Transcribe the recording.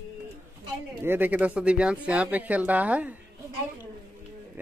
ये देखिए दोस्तों, दिव्यांश यहाँ पे खेल रहा है।